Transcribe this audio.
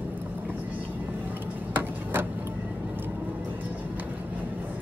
(no speech)